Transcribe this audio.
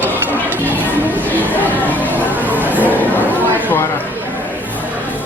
Suara.